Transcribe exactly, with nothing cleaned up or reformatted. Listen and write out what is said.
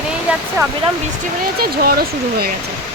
এই যাচ্ছে, অবিরাম বৃষ্টি পড়ে যাচ্ছে, ঝড়ও শুরু হয়ে গেছে।